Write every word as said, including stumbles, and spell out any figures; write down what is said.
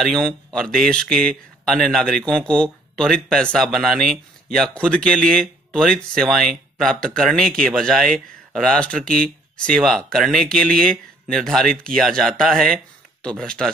और देश के अन्य नागरिकों को त्वरित पैसा बनाने या खुद के लिए त्वरित सेवाएं प्राप्त करने के बजाय राष्ट्र की सेवा करने के लिए निर्धारित किया जाता है तो भ्रष्टाचार।